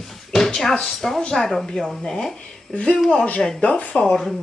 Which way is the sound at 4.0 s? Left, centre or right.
Left.